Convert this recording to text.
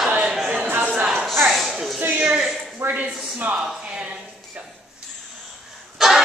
Outside. All right. So your word is smog, and go.